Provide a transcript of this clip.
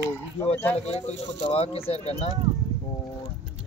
Video अच्छा लगे तो इसको दबा के शेयर करना और।